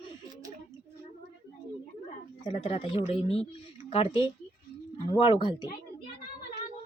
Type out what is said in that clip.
चला तर आता एवढं मी काढते आणि वाळू घालते.